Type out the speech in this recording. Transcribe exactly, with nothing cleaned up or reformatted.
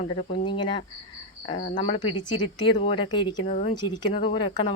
ഒരു കുഞ്ഞിങ്ങനെ നമ്മൾ പിടിച്ചിരുത്തിയതുപോലെയൊക്കെ ഇരിക്കുന്നതും ചിരിക്കുന്നത് പോലെയൊക്കെ.